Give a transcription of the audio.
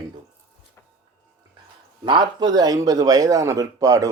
வேண்டும். 40-50 வயதான பிற்பாடும்.